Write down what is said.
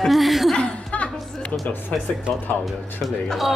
都就洗熄咗頭就出嚟㗎啦。